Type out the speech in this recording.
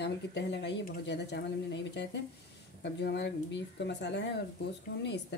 चावल की तह लगाई है, बहुत ज़्यादा चावल हमने नहीं बचाए थे। अब जो हमारा बीफ का मसाला है और गोश्त को हमने इस तरह।